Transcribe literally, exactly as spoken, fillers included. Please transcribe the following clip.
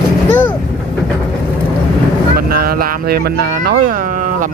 Mình làm thì mình nói làm.